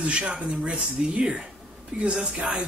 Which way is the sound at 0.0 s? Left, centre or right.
Right.